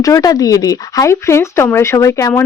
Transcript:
ইন্ট্রোটা দিয়ে দিই। Hi friends, তোমরা সবাই কেমন?